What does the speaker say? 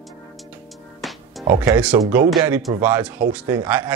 Okay, so GoDaddy provides hosting. I